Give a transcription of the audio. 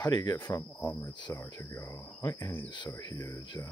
How do you get from Amritsar to Goa? India is so huge.